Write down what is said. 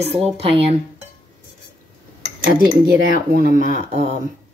This little pan. I didn't get out one of my